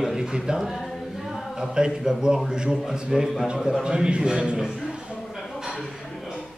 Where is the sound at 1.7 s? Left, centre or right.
Centre.